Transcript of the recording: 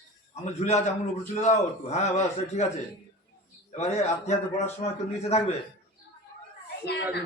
আঙুল ঝুলে আছে, আঙুল উপরে তুলে দাও একটু। হ্যাঁ বাস, ঠিক আছে। এবারে আত্মীয় পড়ার সময় কেউ নিচে থাকবে।